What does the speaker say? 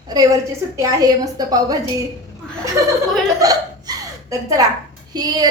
रविवारची सुट्टी आहे, मस्त पावभाजी. तर चला ही.